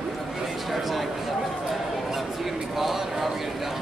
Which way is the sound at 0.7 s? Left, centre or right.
Centre.